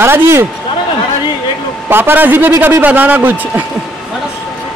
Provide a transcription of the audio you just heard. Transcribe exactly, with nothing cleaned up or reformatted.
सारा जी, पापाराजी पे भी कभी बताना कुछ।